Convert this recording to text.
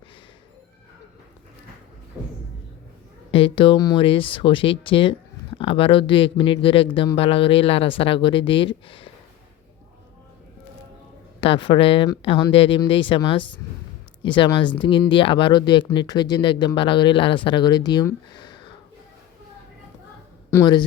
এই তো মরিচ হসিচ্ছে, আবারও 2-1 মিনিট গরি একদম ভালা গরি লাড়াচাড়া গরি দির। তারফরে এহন দিয়ে দিম দে ইছা মাছ। ইছা মাছ গিন দি আবারও 2-1 মিনিট ফইয্যন্ত একদম ভালা গরি লাড়াচাড়া গরি দিয়ুম। মরিচ।